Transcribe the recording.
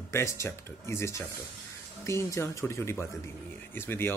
Best chapter, easiest chapter. तीन चार छोटी छोटी बातें दी हुई हैं इसमें। दिया।